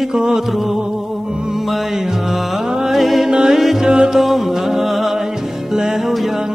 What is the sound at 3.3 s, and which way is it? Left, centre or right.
Music, centre.